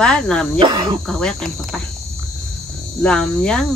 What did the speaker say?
Lam yang b'uj kawek inpapá. Lam yang.